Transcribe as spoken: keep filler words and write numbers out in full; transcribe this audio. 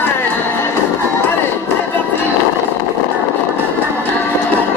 Allez, c'est parti.